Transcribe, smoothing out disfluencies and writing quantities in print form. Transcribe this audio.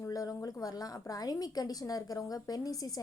உள்ளவங்களுக்கு வரலாம். அப்புறம் அனிமிக் கண்டிஷனாக இருக்கிறவங்க, பெர்னிசியஸ்.